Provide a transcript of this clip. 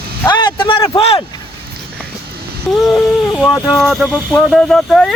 આ તમારો ફોન. વાતો તો ફોન જતો.